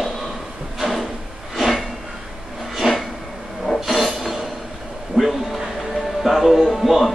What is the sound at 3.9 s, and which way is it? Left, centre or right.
Train, centre.